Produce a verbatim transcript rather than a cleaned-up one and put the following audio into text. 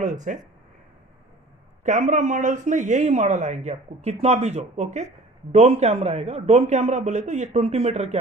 Models है। Camera models में यही मॉडल आएंगे आपको कितना भी जो। Okay, dome camera आएगा। डोम कैमरा बोले तो ये ट्वेंटी मीटर।